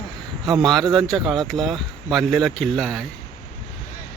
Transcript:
हा महाराजांच्या काळातला बांधलेला किल्ला आहे.